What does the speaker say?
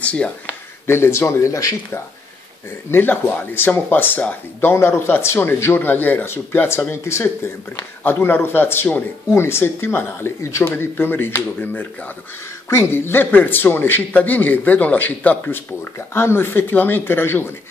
Delle zone della città, nella quale siamo passati da una rotazione giornaliera su Piazza 20 Settembre ad una rotazione unisettimanale il giovedì pomeriggio dopo il mercato. Quindi le persone, i cittadini che vedono la città più sporca, hanno effettivamente ragione.